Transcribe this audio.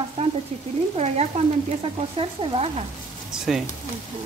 Bastante chiquilín, pero ya cuando empieza a cocer se baja. Sí.